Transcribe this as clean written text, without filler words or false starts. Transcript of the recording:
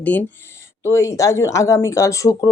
দিন। তো এই তাই জন্য আগামীকাল শুক্র।